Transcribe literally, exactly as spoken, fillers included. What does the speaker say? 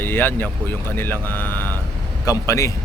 Ayan, yan po yung kanilang ah, company.